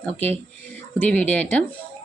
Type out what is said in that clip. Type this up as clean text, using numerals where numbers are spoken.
Okay, പുതിയ video ആയിട്ട്.